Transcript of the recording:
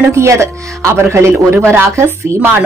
அணுகியது. அவர்களில் ஒருவராக சீமானும்.